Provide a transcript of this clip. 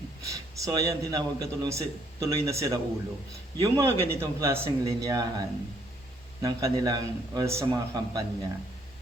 So ayan, tinawag ka tuloy na si Raulo. Yung mga ganitong klaseng linyahan ng kanilang or sa mga kampanya.